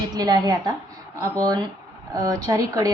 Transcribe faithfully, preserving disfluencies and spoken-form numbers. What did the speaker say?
घेतलेला आहे. आता आपण चारीकडे.